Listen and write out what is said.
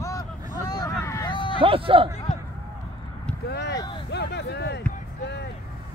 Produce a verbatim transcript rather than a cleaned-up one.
Pressure. Good. Good. Good.